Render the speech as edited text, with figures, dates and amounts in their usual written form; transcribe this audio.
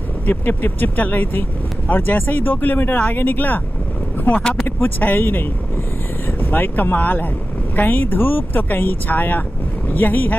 Tip tip tip tip चल रही थी। और जैसे ही 2 किलोमीटर आगे निकला वहाँ पे कुछ है ही नहीं। भाई कमाल है, कहीं धूप तो कहीं छाया, यही है।